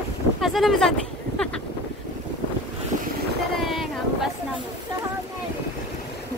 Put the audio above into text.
Asa naman sa atin? Tareng, ang bus na mo.